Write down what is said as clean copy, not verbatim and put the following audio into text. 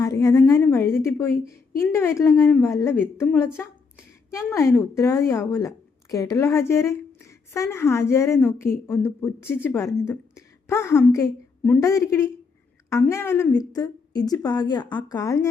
അറിയാതെങ്ങാനും വഴിതെറ്റിപ്പോയി ഇന്റെ വയറ്റിലെങ്ങാനും വല്ല വിത്തും മുളച്ചാ ഞങ്ങൾ അതിന് ഉത്തരവാദിയാവൂല. കേട്ടല്ലോ ഹാജിയാരെ? സന ഹാജിയാരെ നോക്കി ഒന്ന് പുച്ഛിച്ച് പറഞ്ഞതും പാ ഹംകെ മുണ്ടാതിരിക്കടി, അങ്ങനെ വല്ലതും വിത്ത് ഇജ്ജ് പാകിയ ആ കാൽ ഞാൻ.